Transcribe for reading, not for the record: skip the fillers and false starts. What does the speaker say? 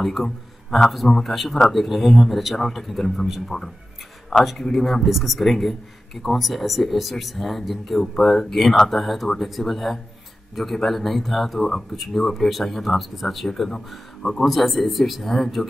वालेकुम, मैं हाफिज़ मोहम्मद काशिफ और आप देख रहे हैं मेरा channel technical information portal. आज की वीडियो में हम डिस्कस करेंगे कि कौन से ऐसे एसेट्स हैं जिनके ऊपर गेन आता है तो वो टैक्सेबल है, जो कि पहले नहीं था, तो अब कुछ न्यू अपडेट्स आई हैं तो आपके साथ शेयर कर दूं। और कौन से ऐसे एसेट्स हैं जो